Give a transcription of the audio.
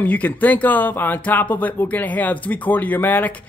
You can think of. On top of it, we're going to have 3/4 Yermatic.